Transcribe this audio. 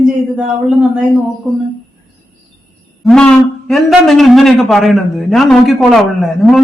ചെയ്തത് അവളെ നന്നായി നോക്കുന്നു. അമ്മ, എന്താ നിങ്ങൾ ഇങ്ങനെയൊക്കെ പറയണത്? ഞാൻ നോക്കിക്കോളാം അവളെ. നിങ്ങൾ.